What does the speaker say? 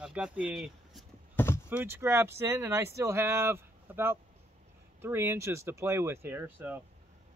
I've got the food scraps in, and I still have about 3 inches to play with here, so.